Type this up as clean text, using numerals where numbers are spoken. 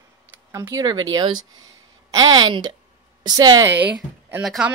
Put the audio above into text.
Computer videos, and say in the comment.